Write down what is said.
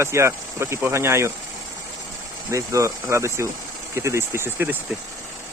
Зараз я трохи поганяю десь до градусів 50-60.